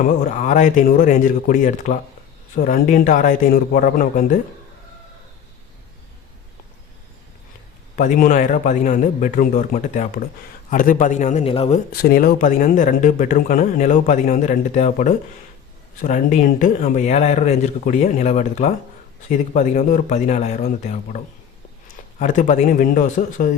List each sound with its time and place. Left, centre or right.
0.0 s speech: left
7.9 s speech: left
11.9 s speech: left
22.2 s speech: left